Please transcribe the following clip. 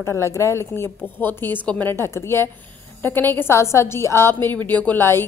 लग रहा है, लेकिन ये बहुत ही, इसको मैंने ढक दिया है। ढकने के साथ साथ जी आप मेरी वीडियो को लाइक।